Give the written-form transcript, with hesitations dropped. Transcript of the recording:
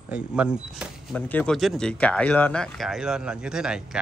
Mình kêu cô chú anh chị cạy lên á, cạy lên là như thế này.